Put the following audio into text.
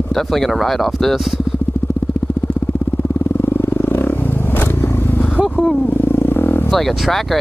Definitely gonna ride off this. Woo-hoo. It's like a track right